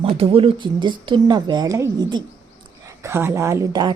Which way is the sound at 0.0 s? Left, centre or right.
Right.